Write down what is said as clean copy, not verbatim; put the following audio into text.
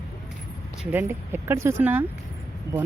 చూడండి, ఎక్కడ చూసినా.